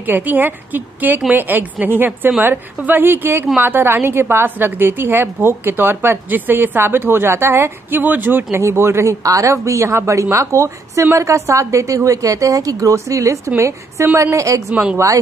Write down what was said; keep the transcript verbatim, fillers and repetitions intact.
कहती हैं कि केक में एग्स नहीं है। सिमर वही केक माता रानी के पास रख देती है भोग के तौर पर, जिससे ये साबित हो जाता है कि वो झूठ नहीं बोल रही। आरव भी यहाँ बड़ी माँ को सिमर का साथ देते हुए कहते हैं कि ग्रोसरी लिस्ट में सिमर ने एग्स मंगवाए।